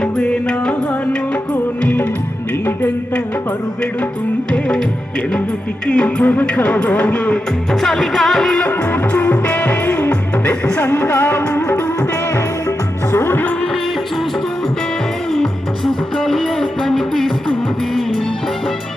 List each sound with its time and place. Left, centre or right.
0.0 s music: centre
5.9 s music: centre
6.4 s a man's voice: left
7.7 s music: centre
8.9 s music: left
10.8 s music: left
13.1 s music: left
15.3 s music: centre